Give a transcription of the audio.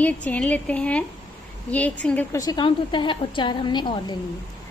ये चेन लेते हैं, ये एक single crochet count होता है और 4 हमने और ले लिए।